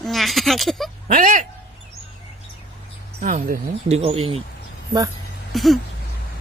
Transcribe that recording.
งา มาเลย อ้าวเดี๋ยวดึงออกเองอีกบ้า